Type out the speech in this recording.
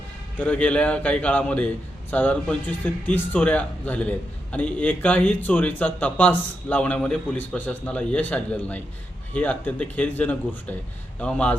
तर गेल्या काही काळामध्ये साधारण 25 ते 30 चोऱ्या झालेल्या आहेत आणि एकाही चोरीचा तपास लावण्यामध्ये पोलीस प्रशासनाला यश आलेलं नाही. हे अत्यंत खेदजनक गोष्ट आहे. त्यामुळे माझं